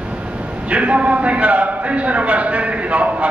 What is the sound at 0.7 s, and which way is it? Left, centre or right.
A man's voice, right.